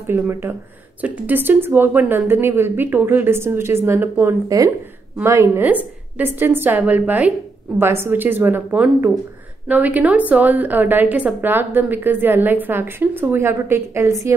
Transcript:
Kilometer. So distance walked by Nandani will be total distance, which is 9 upon 10, minus distance traveled by bus, which is 1 upon 2. Now we cannot solve directly subtract them because they are unlike fractions. So we have to take LCM.